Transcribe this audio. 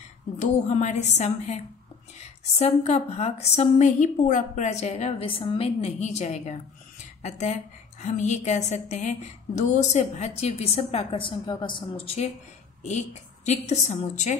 2 हमारे सम है, सम का भाग सम में ही पूरा पूरा जाएगा, विषम में नहीं जाएगा। अतः हम ये कह सकते हैं 2 से भाज्य विषम प्राकृत संख्याओं का समुच्चय एक रिक्त समुच्चय।